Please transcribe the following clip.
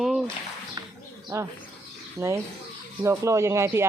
ม อ่ะ ไหน หลอกล่อยังไงพี่